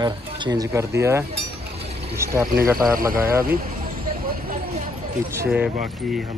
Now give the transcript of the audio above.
Tyre change कर दिया है, स्टेपनी का टायर लगाया अभी पीछे। बाकी हम।